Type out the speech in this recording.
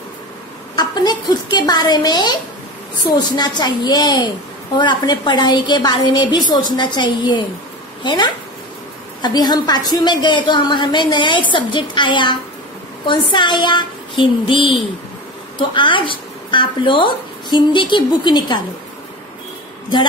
अपने खुद के बारे में सोचना चाहिए और अपने पढ़ाई के बारे में भी सोचना चाहिए, है ना। अभी हम पांचवी में गए तो हमें नया एक सब्जेक्ट आया। कौन सा आया? हिंदी। तो आज आप लोग हिंदी की बुक निकालो। धड़ा।